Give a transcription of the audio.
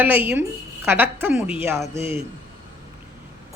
கடலையும் கடக்க முடியாது.